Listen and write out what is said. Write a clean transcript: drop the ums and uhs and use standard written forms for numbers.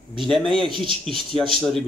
Bilemeye hiç ihtiyaçları.